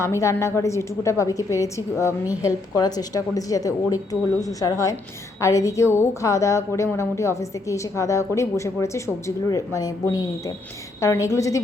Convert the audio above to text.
আমি রান্নাঘরে যেটুকুটা বাবিকে পেরেছি আমি হেল্প করার চেষ্টা করেছি যাতে ওর একটু হলেও সুসার হয়। আর এদিকে ও খাওয়া দাওয়া করে মোটামুটি অফিস থেকে এসে খাওয়া দাওয়া করেই বসে পড়েছে সবজিগুলো মানে বনিয়ে নিতে, কারণ এগুলো যদি।